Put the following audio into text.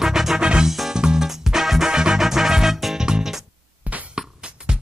(no speech)